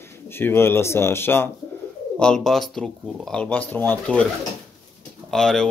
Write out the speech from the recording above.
Și voi lăsa așa. Albastru cu albastru matur are.